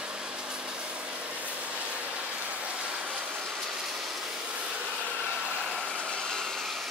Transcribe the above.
(no speech)